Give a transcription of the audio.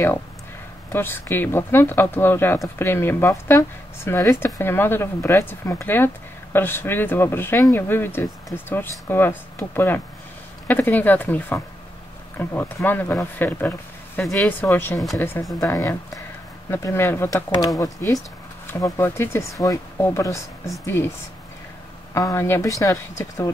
Творческий блокнот от лауреатов премии «Бафта», сценаристов, аниматоров, братьев Маклеод расшевелит воображение, выведет из творческого ступора. Это книга от Мифа. Вот, Ман Иванов Фербер. Здесь очень интересное задание. Например, вот такое вот есть. Воплотите свой образ здесь. Необычная архитектура.